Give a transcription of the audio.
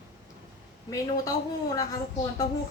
เมนูเต้าหู้นะคะ ทุกคนเต้าหู้